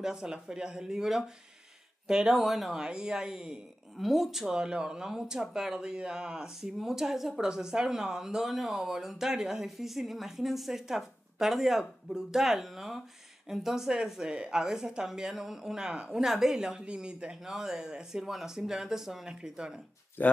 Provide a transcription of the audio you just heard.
A las ferias del libro, pero bueno, ahí hay mucho dolor, ¿no? Mucha pérdida. Si muchas veces procesar un abandono voluntario es difícil, imagínense esta pérdida brutal, ¿no? Entonces, a veces también una ve los límites, ¿no? De decir, bueno, simplemente soy una escritora.